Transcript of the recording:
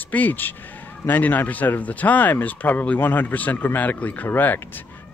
Speech, 99% of the time, is probably 100% grammatically correct.